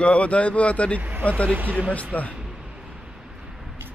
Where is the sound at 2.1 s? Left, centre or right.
Left.